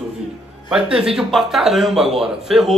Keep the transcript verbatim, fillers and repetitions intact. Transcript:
O vídeo. Vai ter vídeo pra caramba agora. Ferrou.